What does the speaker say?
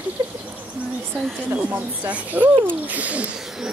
Oh, so little monster. Ooh.